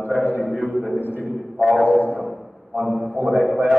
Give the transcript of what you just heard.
To actually build a distributed file system on all of our cloud.